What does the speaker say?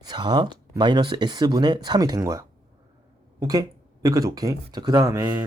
4 마이너스 s분의 3이 된 거야. 오케이? 여기까지 오케이. 자, 그 다음에.